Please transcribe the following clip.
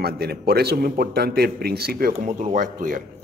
Mantener. Por eso es muy importante el principio de cómo tú lo vas a estudiar.